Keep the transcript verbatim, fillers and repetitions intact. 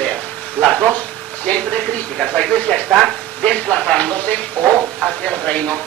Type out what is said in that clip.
Las dos siempre críticas. La Iglesia está desplazándose o hacia el reino.